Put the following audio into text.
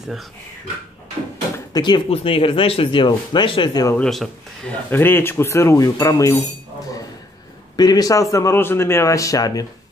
Такие вкусные, Игорь, знаешь, что сделал? Знаешь, что я сделал, Леша? Гречку сырую промыл. Перемешал с замороженными овощами.